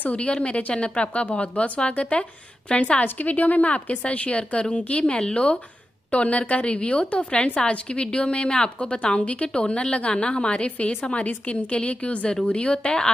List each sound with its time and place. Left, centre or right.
0.0 s a woman's voice: left
3.2 s a woman's voice: left
5.1 s a woman's voice: left
6.1 s a woman's voice: left